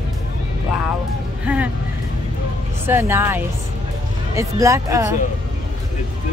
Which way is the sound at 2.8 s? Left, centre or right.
Centre.